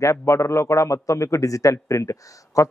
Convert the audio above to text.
Gap border లో కూడా మొత్తం మీకు డిజిటల్ ప్రింట్.